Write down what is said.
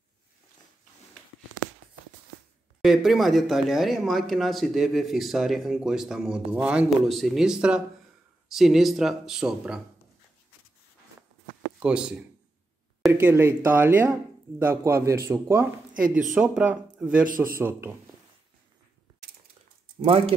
E prima di tagliare, macchina si deve fissare in questo modo, angolo sinistra, sinistra, sopra, così, perché lei taglia da qua verso qua e di sopra verso sotto. Macchina.